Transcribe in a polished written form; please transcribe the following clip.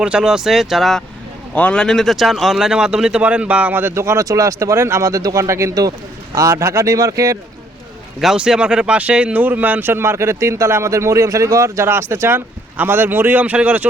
চালু আছে। যারা অনলাইনে নিতে চান অনলাইনের মাধ্যমে নিতে পারেন বা আমাদের দোকানে চলে আসতে পারেন। আমাদের দোকানটা কিন্তু ঢাকা নিউ মার্কেট, গাউসিয়া মার্কেটের পাশেই নূর ম্যানশন মার্কেটের তিনতলায় আমাদের মরিয়ম শাড়িঘর। যারা আসতে চান আমাদের মরিয়ম শাড়িঘরে।